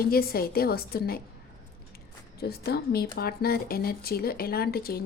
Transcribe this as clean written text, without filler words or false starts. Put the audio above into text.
Changes అయితే వస్తున్నాయి. చూస్తాం మీ పార్ట్నర్ ఎనర్జీలో ఎలాంటి చేంజెస్.